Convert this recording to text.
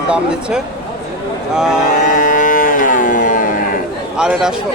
দাম দিচ্ছে। আর এটা।